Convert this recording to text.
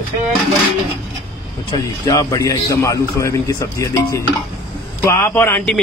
अच्छा जी, क्या बढ़िया एकदम आलू सोयाबीन की सब्जी है, देखिए जी। तो आप और आंटी।